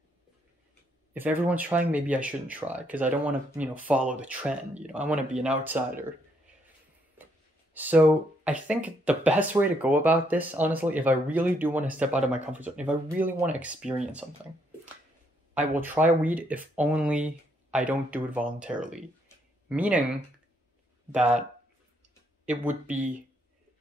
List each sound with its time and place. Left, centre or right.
1.1 s speech: centre
7.7 s speech: centre
15.5 s speech: centre
21.1 s speech: centre
22.5 s speech: centre